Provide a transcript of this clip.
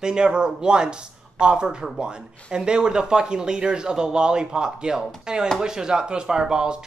They never once offered her one. And they were the fucking leaders of the Lollipop Guild. Anyway, the witch shows up, throws fireballs.